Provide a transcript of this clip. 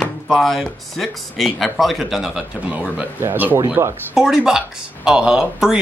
5, 6, 8. I probably could have done that without tipping them over, but yeah, it's 40 bucks. 40 bucks. Oh, hello. Free.